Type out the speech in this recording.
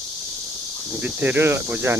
밑에를 보지.